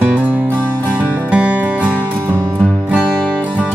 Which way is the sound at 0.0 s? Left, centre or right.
Right.